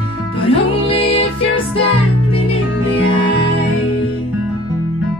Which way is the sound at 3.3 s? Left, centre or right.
Left.